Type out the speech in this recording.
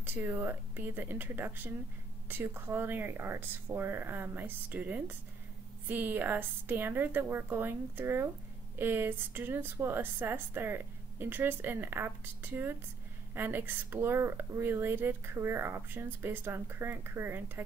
To be the introduction to culinary arts for my students. The standard that we're going through is students will assess their interests and aptitudes and explore related career options based on current career and